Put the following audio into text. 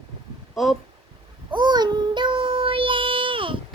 อบ อุ่นดูแล